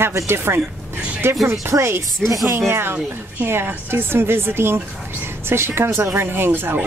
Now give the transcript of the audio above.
Have a different place to hang out. Yeah, do some visiting. So she comes over and hangs out.